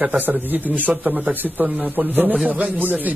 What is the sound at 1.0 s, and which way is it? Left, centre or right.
Speech, right.